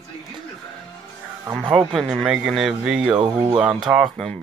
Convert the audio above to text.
I'm hoping in making this video who I'm talking.